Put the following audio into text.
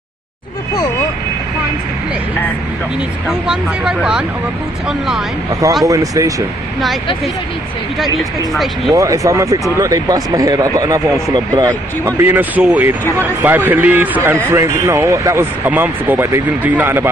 To report a crime to the police, you need to call 101 or report it online. I can't go in the station. No, because you don't need to. You don't need to go to the station. What if I'm a victim? Look, they bust my head. I've got another one full of blood. Okay, I'm being assaulted by police and friends. No, that was a month ago, but they didn't do nothing about.